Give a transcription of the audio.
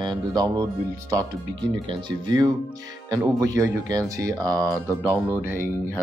And the download will start to begin. You can see view, and over here you can see the download has